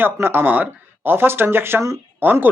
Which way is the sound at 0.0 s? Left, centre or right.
Right.